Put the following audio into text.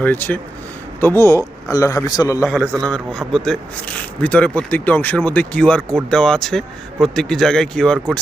হয়েছে। তবুও আল্লাহর হাবিব সাল্লাল্লাহু আলাইহি সাল্লামের মহাব্বতে ভিতরে প্রত্যেকটি অংশের মধ্যে কিউআর কোড দেওয়া আছে, প্রত্যেকটি জায়গায় কিউআর কোড।